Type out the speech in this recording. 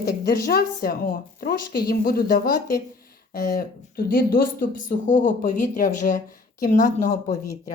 Як держався, о, трошки їм буду давати туди доступ сухого повітря, вже кімнатного повітря.